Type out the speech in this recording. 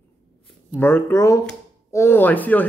Murkrow. Oh, I see a